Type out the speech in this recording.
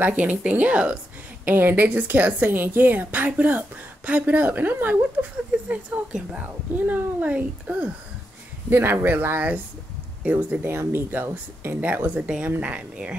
Like anything else. And they just kept saying, yeah, pipe it up, pipe it up. And I'm like, what the fuck is they talking about? You know, like, ugh. Then I realized it was the damn Migos, and that was a damn nightmare.